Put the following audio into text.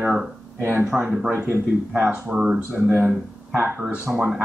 And trying to break into passwords, and then hackers, someone